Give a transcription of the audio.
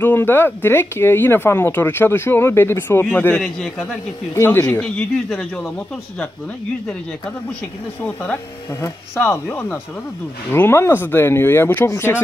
Durduğunda direkt yine fan motoru çalışıyor. Onu belli bir soğutma 100 dereceye kadar getiriyor. İndiriyor. Çalışırken 700 derece olan motor sıcaklığını 100 dereceye kadar bu şekilde soğutarak sağlıyor. Ondan sonra da durduruyor. Rulman nasıl dayanıyor? Yani bu çok yüksek.